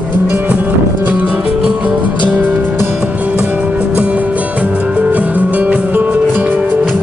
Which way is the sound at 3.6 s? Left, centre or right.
Right.